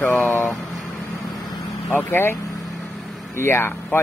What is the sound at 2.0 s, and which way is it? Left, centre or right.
Speech, left.